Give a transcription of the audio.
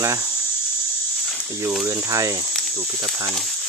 นะ ไปอยู่เรือนไทยอยู่พิพิธภัณฑ์